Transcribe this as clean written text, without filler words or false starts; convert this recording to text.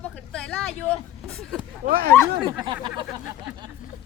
มาขึ้นเตยล่าอยู่ โอ้ยไอ้ลืม